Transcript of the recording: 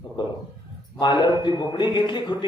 नको. मालक ती घुंगडी घेतली खुटी.